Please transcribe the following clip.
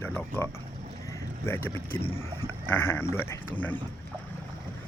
ดี๋ยวเราก็ แวะจะไปกินอาหารด้วยตรงนั้น